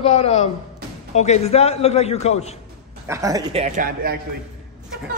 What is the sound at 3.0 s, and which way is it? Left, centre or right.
Speech, centre.